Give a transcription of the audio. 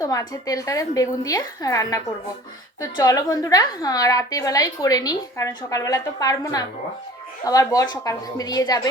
তো মাছের তেলটা বেগুন দিয়ে রান্না করব। তো চলো বন্ধুরা, রাতের বেলায় করে নিই, কারণ সকালবেলা তো পারবো না, আবার বর সকাল বেরিয়ে যাবে।